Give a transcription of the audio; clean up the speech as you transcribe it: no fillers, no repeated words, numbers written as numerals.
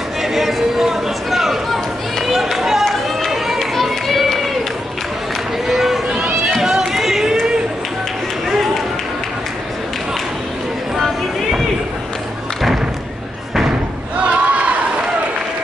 Let's go!